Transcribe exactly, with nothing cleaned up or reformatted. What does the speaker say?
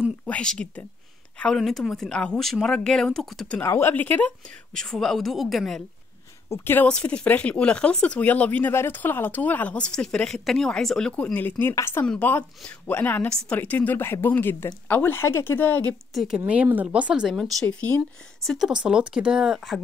وحش جدا. حاولوا ان أنتم ما تنقعوهوش المرة الجاية لو أنتم كنتوا بتنقعوه قبل كده، وشوفوا بقى ودوقوا الجمال. وبكده وصفه الفراخ الأولى خلصت، ويلا بينا بقى ندخل على طول على وصفه الفراخ التانية. وعايزه أقول لكم ان الاتنين أحسن من بعض، وأنا عن نفسي الطريقتين دول بحبهم جدا. أول حاجة كده جبت كمية من البصل زي ما أنتم شايفين، ست بصلات كده حجم.